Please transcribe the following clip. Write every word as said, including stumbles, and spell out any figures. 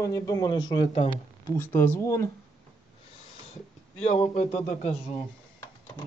Не думали, что я там пустозвон. Я вам это докажу.